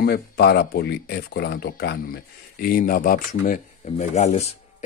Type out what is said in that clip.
Πάρα πολύ εύκολα να το κάνουμε ή να βάψουμε μεγάλες.